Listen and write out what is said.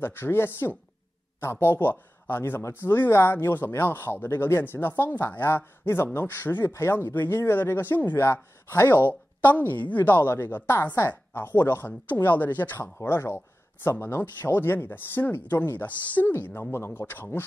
的职业性啊，包括啊你怎么自律啊，你有怎么样好的这个练琴的方法呀？你怎么能持续培养你对音乐的这个兴趣啊？还有，当你遇到了这个大赛啊或者很重要的这些场合的时候，怎么能调节你的心理？就是你的心理能不能够成熟？